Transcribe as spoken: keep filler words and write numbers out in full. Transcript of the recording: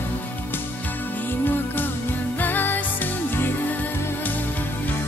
Vì mua có nhận lại sự.